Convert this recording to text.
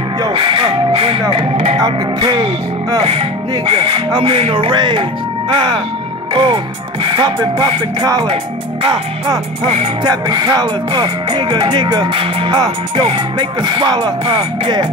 Yo, when I'm out the cage, nigga, I'm in a rage, oh, popping, popping collars, tapping collars, nigga, nigga, yo, make a swallow, yeah.